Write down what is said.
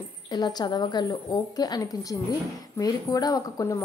ఇలా చదవగలరు. ఓకే అనిపించింది. మీరు కూడా ఒక కొన్ని.